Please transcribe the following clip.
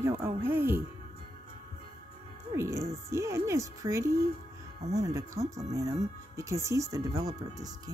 Go. Oh, hey. There he is. Yeah, isn't this pretty? I wanted to compliment him because he's the developer of this game.